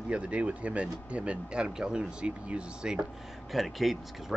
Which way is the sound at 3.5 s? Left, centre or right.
Centre.